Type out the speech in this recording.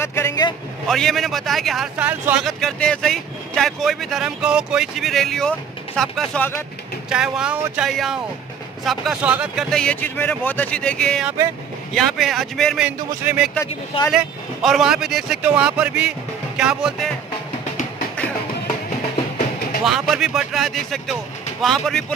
करेंगे। और ये मैंने बताया कि हर साल स्वागत करते हैं सही, चाहे कोई भी धर्म का हो, कोई सी भी रैली हो, सबका स्वागत, चाहे वहाँ हो चाहे यहाँ हो, सबका स्वागत करते हैं। ये चीज़ मैंने बहुत अच्छी देखी है यहाँ पे। यहाँ पे अजमेर में हिंदू मुस्लिम एकता की मिसाल है। और वहाँ पे देख सकते हो, वहाँ पर भी क्या बोलते हैं, वहाँ पर भी बढ़ रहा है, देख सकते हो वहाँ पर भी।